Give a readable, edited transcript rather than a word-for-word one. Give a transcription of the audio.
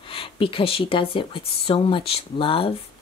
because she does it with so much love.